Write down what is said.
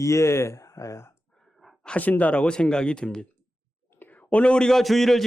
이해하신다라고 생각이 듭니다. 오늘 우리가 주일을